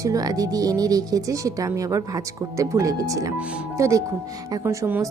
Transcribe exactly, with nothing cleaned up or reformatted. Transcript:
আর দিদি এনে রেখেছে, সেটা আমি আবার ভাঁজ করতে ভুলে গেছিলাম। তো দেখুন এখন সমস্ত।